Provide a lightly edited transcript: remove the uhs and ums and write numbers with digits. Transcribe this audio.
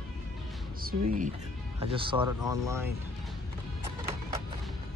Sweet. I just saw it online.